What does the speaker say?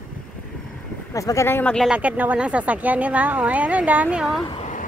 Mas maganda yung maglalakad na walang sasakyan, di ba? Oh, ayan, ang dami, oh.